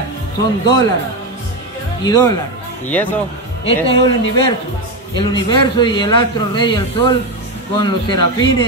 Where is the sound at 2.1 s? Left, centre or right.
Centre.